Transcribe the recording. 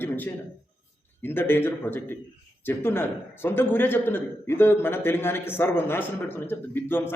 మనిషి అయినా ఇంత డేంజర్ ప్రాజెక్ట్ చెప్తున్నారు. సొంత గురే చెప్తున్నది, ఇది మన తెలంగాణకి సర్వనాశనం పెడుతుందని చెప్తుంది. విధ్వంసం.